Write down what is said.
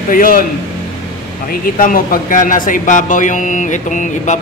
Ito yon. Makikita mo pagka nasa ibabaw yung itong ibabaw.